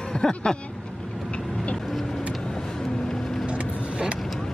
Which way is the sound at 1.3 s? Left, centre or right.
Left.